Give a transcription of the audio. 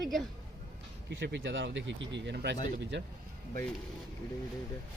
কিসের পিৎজা? দাঁড়াও দেখি কি কি এখানে প্রাইস কত পিৎজার? ভাই, এটা এটা এটা।